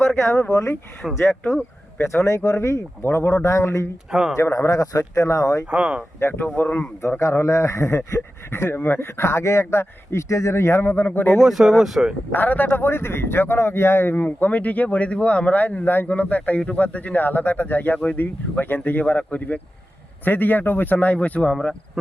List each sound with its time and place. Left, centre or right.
0.0 s a sound: centre
1.0 s speech: centre
2.0 s speech: left
3.0 s speech: left
3.4 s speech: left
5.7 s speech: right
6.1 s speech: left
6.4 s speech: left
7.2 s speech: left
11.3 s speech: centre
12.3 s speech: left
12.8 s speech: left
14.3 s speech: left
20.2 s speech: left